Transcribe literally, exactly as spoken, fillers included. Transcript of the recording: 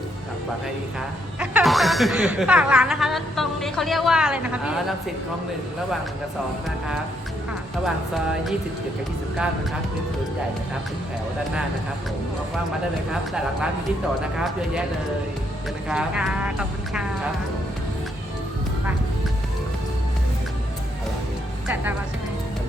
ฝากฝากให้ดีคะ ฝากร้านนะคะ ตรงนี้เขาเรียกว่าอะไรนะคะพี่ อ่ารังสิตคลองหนึ่งระหว่างหนึ่งกับสองนะครับ ค่ะ ระหว่างซอย ยี่สิบเจ็ด กับ ยี่สิบเก้า นะครับริมถนนใหญ่นะครับเป็นแถวด้านหน้านะครับผมว่างๆมาได้เลยครับแต่หลังร้านมีที่จอดนะครับเยอะแยะเลยเชิญนะครับ ค่ะ ขอบคุณค่ะ ครับ ไป อร่อย จัดตังค์เราใช่ไหม